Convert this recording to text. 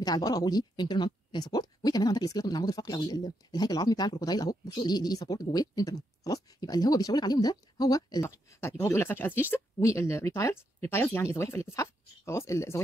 بتاع البقرة اهو ليه internal support. وكمان عندك ال skeleton، العمود الفقري أو الهيكل العظمي بتاع ال crocodile اهو، بصوا ليه support جواه internal. خلاص، يبقى اللي هو بيشاور لك عليهم ده هو الفقري. طيب، يبقى هو بيقول لك such as fish وال reptiles. reptiles يعني الزواحف اللي بتزحف. خلاص، الزواحف.